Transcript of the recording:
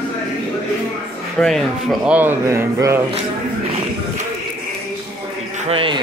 Praying for all of them, bro. Be praying.